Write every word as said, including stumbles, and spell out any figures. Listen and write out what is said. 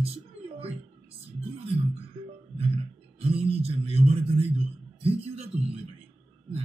一番弱い。そこまでなのか。だから、あのお兄ちゃんが呼ばれたレイドは低級だと思えばいい。